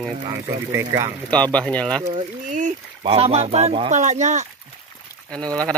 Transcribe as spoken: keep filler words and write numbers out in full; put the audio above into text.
Langsung dipegang. Itu abahnya lah. Ih, sama kan kepalanya. Anu lah.